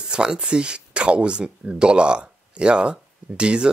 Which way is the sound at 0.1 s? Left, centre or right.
Centre.